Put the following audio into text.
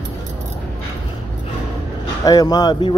Hey, Ahmad, be